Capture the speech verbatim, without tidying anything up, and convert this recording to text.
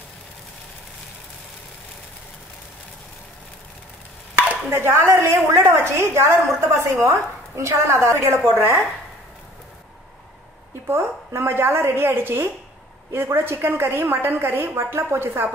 இந்த ஜாலர்லேயே உள்ளடை வச்சு ஜாலர் முர்த்தபா செய்வோம். இன்ஷால்லா நான் அதை வீடியோவில் போடுறேன். இப்போது நம்ம ஜாலர் ரெடி ஆயிடுச்சு. இது கூட சிக்கன் கறி, மட்டன் கறி, வட்டல போச்சு சாப்பிடுவோம்.